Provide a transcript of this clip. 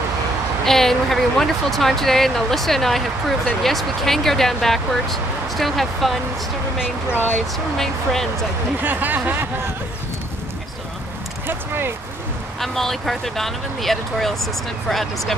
And we're having a wonderful time today, and Alyssa and I have proved that yes, we can go down backwards, still have fun, still remain dry, and still remain friends, I think. That's right. I'm Molly Carther Donovan, the editorial assistant for At Discovery.